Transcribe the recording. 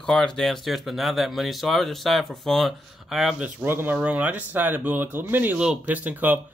Cars downstairs, but not that many. So I decided for fun, I have this rug in my room, and I just decided to build like a mini little piston cup.